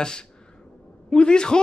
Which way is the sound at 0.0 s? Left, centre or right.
Centre.